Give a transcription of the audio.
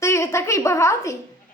Ти такий багатий?